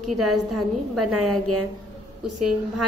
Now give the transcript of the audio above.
की राजधानी बनाया गया। उसे।